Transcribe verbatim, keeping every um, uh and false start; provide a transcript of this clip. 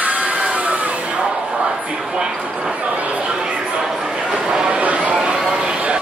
You're on all right, Cedar Point.